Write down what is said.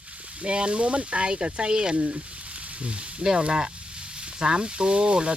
แม่นหมูมันตายก็ใส่อัน แล้วละสามตัวแล้ว